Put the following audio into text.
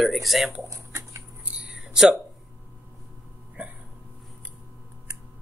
Example. So,